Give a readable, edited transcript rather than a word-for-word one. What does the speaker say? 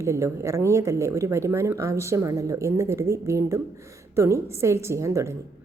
ഇല്ലല്ലോ, ഇറങ്ങിയതല്ലേ, ഒരു വരുമാനം ആവശ്യമാണല്ലോ എന്ന് കരുതി വീണ്ടും തുണി സെയിൽ ചെയ്യാൻ തുടങ്ങി.